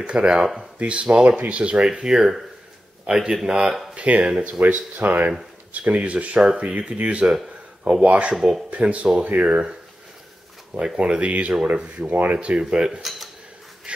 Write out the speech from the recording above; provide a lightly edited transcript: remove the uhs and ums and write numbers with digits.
Cut out. These smaller pieces right here, I did not pin. It's a waste of time. It's going to use a Sharpie. You could use a washable pencil here, like one of these or whatever if you wanted to, but